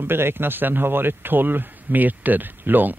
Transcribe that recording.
Beräknas den ha varit 12 meter lång.